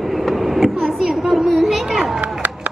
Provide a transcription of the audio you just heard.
ขอเสียงปรบมือให้กับ